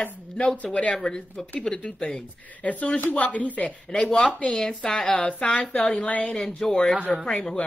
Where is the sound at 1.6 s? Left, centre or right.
Left.